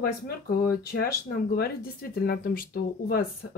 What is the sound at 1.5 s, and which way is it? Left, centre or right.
Speech, left.